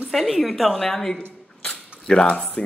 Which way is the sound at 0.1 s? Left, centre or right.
Centre.